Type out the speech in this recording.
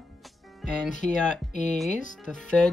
And here is the third